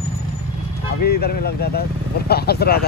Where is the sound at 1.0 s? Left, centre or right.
Left.